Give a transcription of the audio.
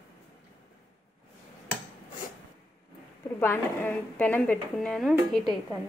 ఇప్పుడు పెనం పెట్టుకున్నాను, హీట్ అవుతుంది.